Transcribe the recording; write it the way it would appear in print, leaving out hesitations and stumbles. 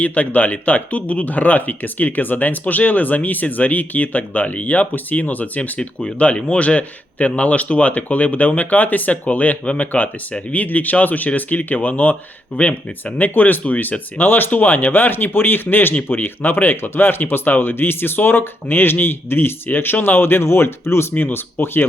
І так далі. Так, тут будуть графіки, скільки за день спожили, за місяць, за рік і так далі. Я постійно за цим слідкую. Далі можете налаштувати, коли буде вмикатися, коли вимикатися. Відлік часу, через скільки воно вимкнеться. Не користуюся цим. Налаштування: верхній поріг, нижній поріг. Наприклад, верхній поставили 240, нижній 200. Якщо на 1 вольт плюс-мінус похилиться,